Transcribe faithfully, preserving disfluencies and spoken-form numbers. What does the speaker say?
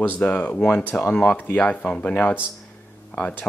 Was the one to unlock the iPhone, but now it's uh, telling